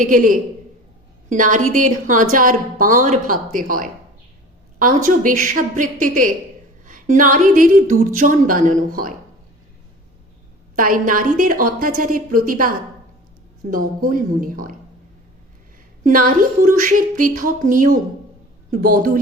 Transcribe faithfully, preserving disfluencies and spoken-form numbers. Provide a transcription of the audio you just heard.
গেলে নারীদের হাজার বার ভাবতে হয়। আজও বেশ্যাবৃত্তিতে নারীদেরই দুর্জন বানানো হয়। তাই নারীদের অত্যাচারের প্রতিবাদ নকল মনে হয়। নারী পুরুষের পৃথক নিয়ম বদল।